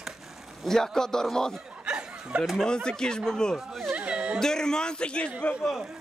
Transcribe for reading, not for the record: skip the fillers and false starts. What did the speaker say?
Ja ka dormon. Dormon se kish bëbu. Dormon se kish bëbu.